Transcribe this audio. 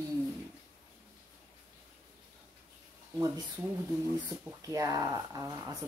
Um absurdo isso, porque as